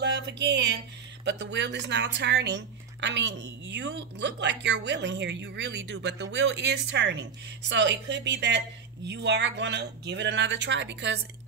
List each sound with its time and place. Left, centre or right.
0.0 s speech: right